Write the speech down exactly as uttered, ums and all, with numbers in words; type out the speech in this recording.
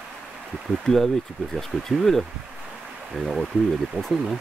Tu peux te laver, tu peux faire ce que tu veux là. Et la retenue, elle est profonde, hein.